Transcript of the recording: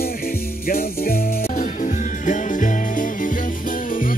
Gaz, gaz, gaz, gaz, gaz.